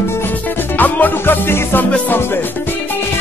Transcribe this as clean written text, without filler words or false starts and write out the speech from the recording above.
Amadou Kanté i Sambe Sambe.